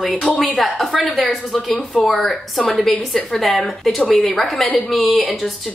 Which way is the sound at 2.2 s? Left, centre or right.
Centre.